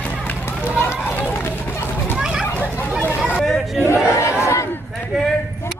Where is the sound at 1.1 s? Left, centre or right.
Left.